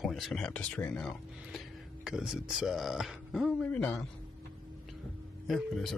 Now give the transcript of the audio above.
Point it's going to have to straighten out because it's, oh, maybe not. Yeah, it is.